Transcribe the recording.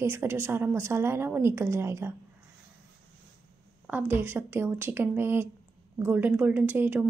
इसका जो सारा मसाला है ना वो निकल जाएगा। आप देख सकते हो चिकन में गोल्डन गोल्डन से जो।